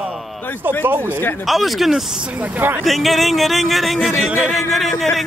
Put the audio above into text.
Those bins are just getting I was gonna sing. Ding a ding a ding a ding a ding a ding a ding a ding.